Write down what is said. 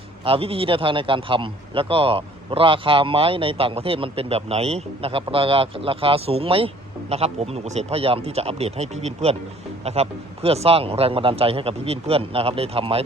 วิธีแนวทางในการทำแล้วก็ราคาไม้ในต่างประเทศมันเป็นแบบไหนนะครับ ราคาสูงไหมนะครับ ผมหนุ่มเกษตรพยายามที่จะอัปเดตให้พี่เพื่อนๆนะครับ เพื่อสร้างแรงบันดาลใจให้กับพี่เพื่อนๆนะครับได้ทำไม้